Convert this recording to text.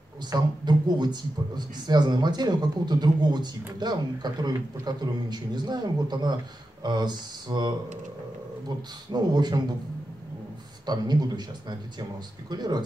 Сам другого типа, связанная материя, но какого-то другого типа, да, про которую мы ничего не знаем. Вот она вот, ну, в общем, там не буду сейчас на эту тему спекулировать.